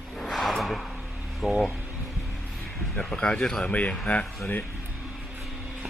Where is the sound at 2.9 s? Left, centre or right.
Centre.